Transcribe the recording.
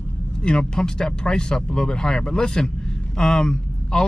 You know, pumps that price up a little bit higher. But listen, I'll